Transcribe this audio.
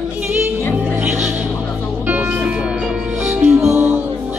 Игра.